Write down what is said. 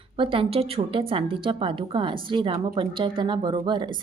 व त्यांच्या छोट्या चांदीच्या पादुका श्री रामपंचायतनाबरोबर.